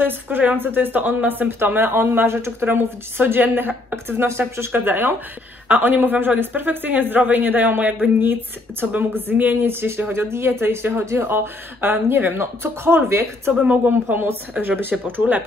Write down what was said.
Jest wkurzające, to jest to, on ma symptomy, on ma rzeczy, które mu w codziennych aktywnościach przeszkadzają, a oni mówią, że on jest perfekcyjnie zdrowy i nie dają mu jakby nic, co by mógł zmienić, jeśli chodzi o dietę, jeśli chodzi o, nie wiem, no cokolwiek, co by mogło mu pomóc, żeby się poczuł lepiej.